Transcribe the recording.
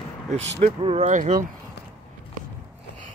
It's slippery right here.